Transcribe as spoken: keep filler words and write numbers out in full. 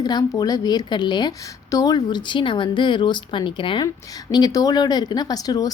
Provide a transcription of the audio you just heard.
Gram போல் வேர்க்கடலையை தோல் உரித்து நான் வந்து ரோஸ்ட் பண்ணிக்கிறேன். நீங்கள் தோலோடு இருக்குன்னா ஃபஸ்ட்டு ரோஸ்ட்.